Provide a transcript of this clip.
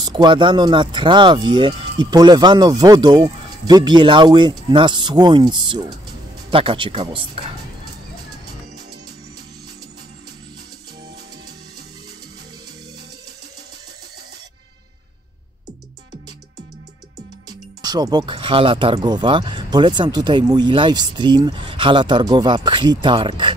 Składano na trawie i polewano wodą, by bielały na słońcu. Taka ciekawostka. Tuż obok hala targowa. Polecam tutaj mój live stream Hala Targowa Pchli Targ.